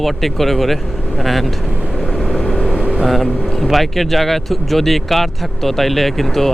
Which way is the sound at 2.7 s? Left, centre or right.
Right.